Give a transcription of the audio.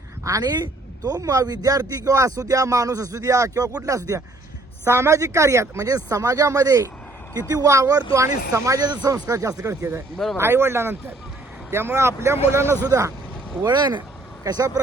आणि तो विद्यार्थी किंवा असू द्या, माणूस असू द्या किंवा कुठला असू द्या, सामाजिक कार्यात म्हणजे समाजामध्ये किती वावरतो आणि समाजाचे संस्कार जास्त करते आई वडिलांनंतर. त्यामुळे आपल्या मुलांना सुद्धा वळण कशा.